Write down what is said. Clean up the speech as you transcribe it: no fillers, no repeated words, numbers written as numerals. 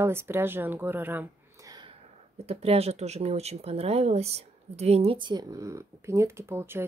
Из пряжи Ангора Рам. Эта пряжа тоже мне очень понравилась. В две нити пинетки получаются.